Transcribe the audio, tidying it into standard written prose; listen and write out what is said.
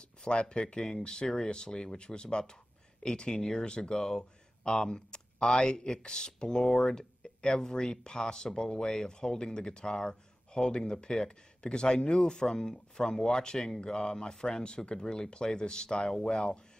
Flatpicking seriously, which was about 18 years ago, I explored every possible way of holding the guitar, holding the pick, because I knew from watching my friends who could really play this style well,